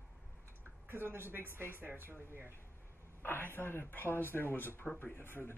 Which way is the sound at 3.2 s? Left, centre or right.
Left.